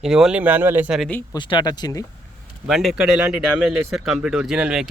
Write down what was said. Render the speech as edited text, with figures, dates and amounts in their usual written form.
ఇది only manual sir. ఇది push start వచ్చింది. బండి ఎక్కడ ఎలాంటి డ్యామేజ్ లేదు sir, complete original vehicle.